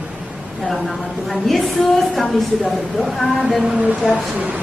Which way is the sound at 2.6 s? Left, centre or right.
Centre.